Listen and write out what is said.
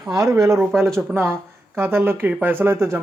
6,000 రూపాయల చొప్పున ఖాతాల్లోకి పైసలు అయితే జమ.